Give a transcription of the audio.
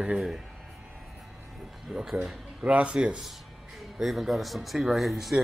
Here. Okay. Gracias. They even got us some tea right here. You see?